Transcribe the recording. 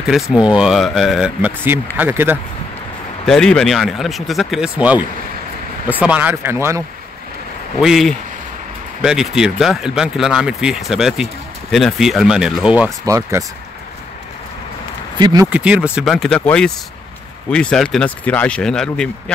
اسمه ماكسيم حاجة كده تقريبا يعني، أنا مش متذكر اسمه قوي، بس طبعا عارف عنوانه وباجي كتير. ده البنك اللي أنا عامل فيه حساباتي هنا في ألمانيا اللي هو سباركاسا. في بنوك كتير بس البنك ده كويس، وسالت ناس كتير عايشه هنا قالوا لي.